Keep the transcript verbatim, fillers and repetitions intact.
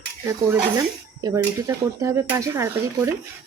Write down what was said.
করে দিলাম। এবার রুটিটা করতে হবে পাশে তাড়াতাড়ি করে।